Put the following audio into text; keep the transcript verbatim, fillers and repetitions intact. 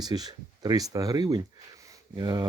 тисяч триста гривень. Е,